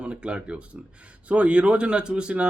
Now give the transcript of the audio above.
మనకు క్లారిటీ వస్తుంది. సో ఈ రోజున చూసిన